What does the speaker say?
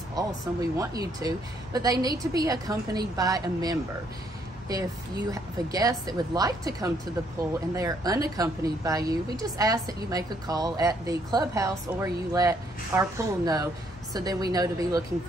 Awesome, we want you to, but they need to be accompanied by a member. If you have a guest that would like to come to the pool and they are unaccompanied by you, we just ask that you make a call at the clubhouse or you let our pool know so then we know to be looking.